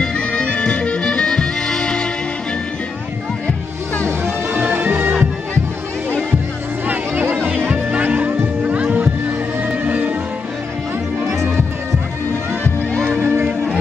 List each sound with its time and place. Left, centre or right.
0.0 s music: centre
4.6 s music: right
7.7 s music: right
13.1 s music: right